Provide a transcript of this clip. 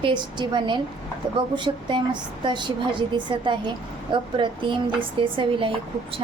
Tasty बनेल. तर बघू शकताय, मस्त अशी भाजी दिसत आहे, अप्रतिम दिसते, चवीलाही खूप छान.